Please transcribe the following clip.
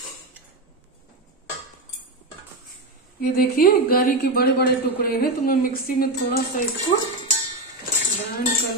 ये देखिए गरी के बड़े बड़े टुकड़े हैं, तो मैं मिक्सी में थोड़ा सा इसको ग्राइंड कर।